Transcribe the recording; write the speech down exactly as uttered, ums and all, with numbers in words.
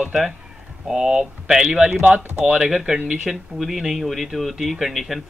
होता है। और पहली वाली बात, और अगर कंडीशन पूरी नहीं हो रही तो होती है कंडीशन।